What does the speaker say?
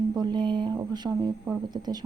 বললে অবশ্য আমি পরবর্তীতে।